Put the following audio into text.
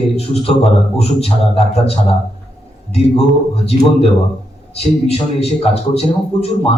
সুস্থ করা, ওষুধ ছাড়া, ডাক্তার ছাড়া দীর্ঘ জীবন দেওয়া, সেই মিশনে এসে কাজ করছেন এবং প্রচুর।